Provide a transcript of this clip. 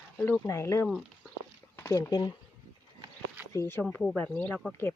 ลูกไหนเริ่ม เปลี่ยนเป็น สีชมพูแบบนี้เราก็เก็บ